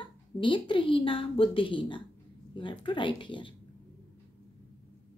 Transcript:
Netrahina, Buddhihina. You have to write here.